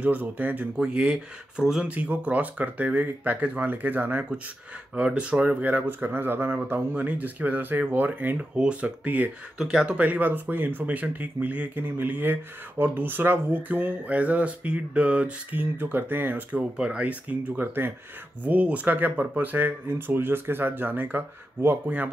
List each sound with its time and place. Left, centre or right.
0.0 s speech: right
0.7 s speech: centre
1.9 s speech: right
9.6 s speech: centre
9.9 s speech: right
15.6 s speech: right
16.7 s speech: centre